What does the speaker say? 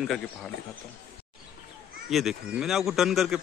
करके पहाड़ दिखाता हूँ। ये देखें, मैंने आपको टर्न करके।